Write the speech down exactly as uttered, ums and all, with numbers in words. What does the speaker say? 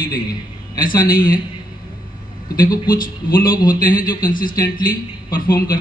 देंगे, ऐसा नहीं है। तो देखो, कुछ वो लोग होते हैं जो कंसिस्टेंटली परफॉर्म करते।